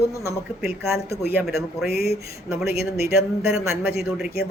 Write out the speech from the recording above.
നമുക്ക് പിൽക്കാലത്ത് കൊയ്യാൻ പറ്റും. കുറേ നമ്മളിങ്ങനെ നിരന്തരം നന്മ ചെയ്തുകൊണ്ടിരിക്കുക.